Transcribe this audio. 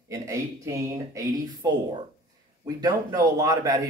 In 1884. We don't know a lot about his